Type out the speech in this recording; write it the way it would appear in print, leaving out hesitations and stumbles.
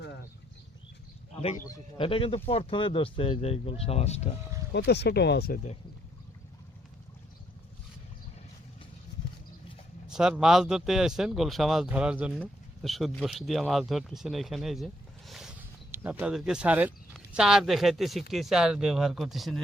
এটা কিন্তু প্রথমে ধরছে এই যে গুলশা মাছটা, কত ছোট মাছ এই দেখেন। স্যার মাছ ধরতে আইছেন গুলশা মাছ ধরার জন্য, সুদ বসি দিয়ে মাছ ধরতেছেন এখানে। এই যে আপনাদেরকে স্যারের চার দেখাইতেছি, কি চার ব্যবহার করতেছেন।